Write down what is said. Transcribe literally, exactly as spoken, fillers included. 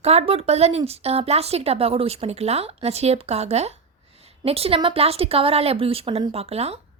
Cardboard பதிலாக நீங்கள் plastic டப்பா கூட யூஸ் பண்ணிக்கலாம் அந்த ஷேப்க்காக. நெக்ஸ்ட்டு நம்ம பிளாஸ்டிக் கவரால் எப்படி யூஸ் பண்ணுறதுன்னு பார்க்கலாம்.